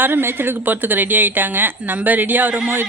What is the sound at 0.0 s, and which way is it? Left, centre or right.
Speech, right.